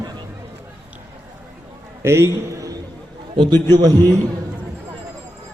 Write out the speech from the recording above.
এই ঐতিহ্যবাহী।